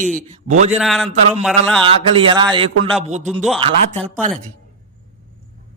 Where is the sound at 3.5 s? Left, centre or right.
Centre.